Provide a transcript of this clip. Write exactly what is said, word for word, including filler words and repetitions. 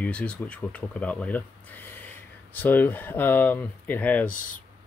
Uses, which we'll talk about later. So um, it has